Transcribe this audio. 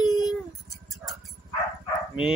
มี